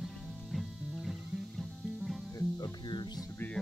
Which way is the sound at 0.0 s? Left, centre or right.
Centre.